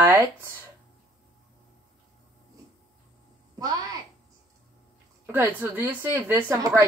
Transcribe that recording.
What? Okay, so do you see this symbol right